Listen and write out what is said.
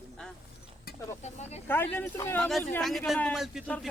काय तुम्ही मोजणी आणली का मगाशी सांगितलं ना नाही? तुम्हाला तिथून.